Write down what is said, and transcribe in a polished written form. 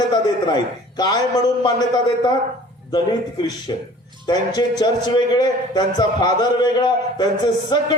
मान्यता देत नाहीत. काय म्हणून मान्यता देतात? दलित ख्रिश्चन. त्यांचे चर्च वेगळे, त्यांचा फादर वेगळा, त्यांचे सगळे.